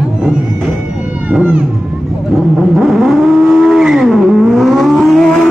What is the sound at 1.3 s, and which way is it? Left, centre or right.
Speech, right.